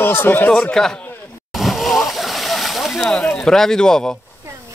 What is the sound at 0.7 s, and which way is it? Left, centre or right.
Speech, centre.